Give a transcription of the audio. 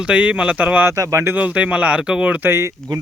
మళ్ళీ తర్వాత బండి తోలుతాయి, మళ్ళీ అరక కొడతాయి.